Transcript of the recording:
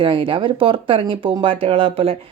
അവർ പുറത്തിറങ്ങി പൂമ്പാറ്റകളെ പോലെ.